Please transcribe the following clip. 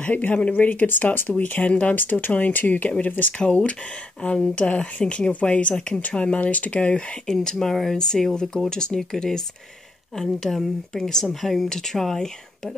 I hope you're having a really good start to the weekend. I'm still trying to get rid of this cold and thinking of ways I can try and manage to go in tomorrow and see all the gorgeous new goodies and bring some home to try. But